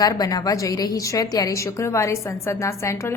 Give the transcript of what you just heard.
બનાવવા જઈ રહી છે, ત્યારે શુક્રવારે સંસદના સેન્ટ્રલ